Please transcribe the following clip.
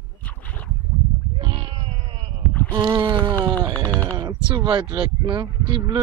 Ah, ja, zu weit weg, ne? Die blöde.